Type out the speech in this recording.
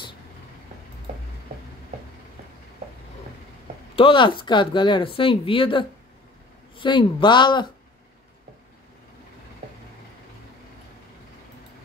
Tô lascado, galera. Sem vida, sem bala.